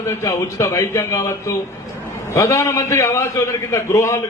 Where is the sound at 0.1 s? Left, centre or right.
Left.